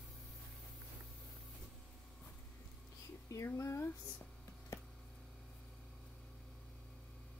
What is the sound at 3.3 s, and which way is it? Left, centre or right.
Speech, left.